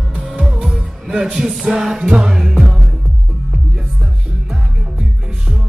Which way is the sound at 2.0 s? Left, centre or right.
Right.